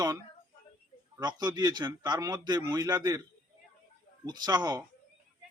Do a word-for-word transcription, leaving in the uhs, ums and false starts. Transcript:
রক্ত দিয়েছেন, তার মধ্যে মহিলাদের উৎসাহ।